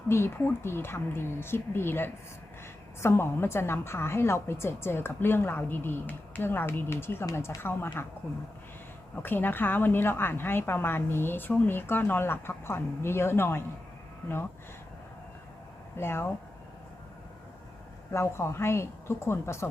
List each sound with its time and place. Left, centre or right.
0.1 s a woman's voice: left
9.1 s a woman's voice: left
16.0 s a woman's voice: left
18.1 s a woman's voice: left